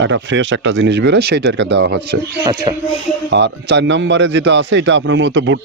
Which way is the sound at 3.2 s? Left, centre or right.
Right.